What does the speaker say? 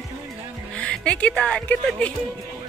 Nakitaan kita din.